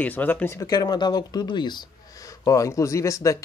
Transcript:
Isso, mas a princípio eu quero mandar logo tudo isso. Ó, inclusive esse daqui.